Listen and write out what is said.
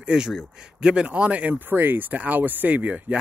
Israel, giving honor and praise to our Savior,